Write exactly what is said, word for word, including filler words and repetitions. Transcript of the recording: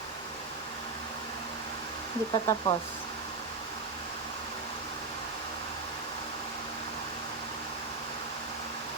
Hindi pa tapos.